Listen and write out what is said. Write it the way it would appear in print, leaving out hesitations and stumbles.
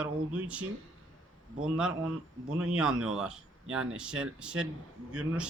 Olduğu için bunlar bunu iyi anlıyorlar. Yani Görünür.